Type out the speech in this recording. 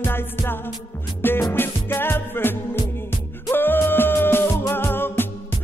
I stop, they will govern me. Oh, oh.